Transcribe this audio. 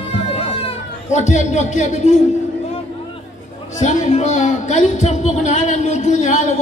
Oten dokkeɓe ɗum. Sam Kalidou Tampo kono haalanno joni haala.